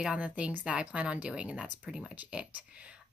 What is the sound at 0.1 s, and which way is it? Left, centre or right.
Speech, right.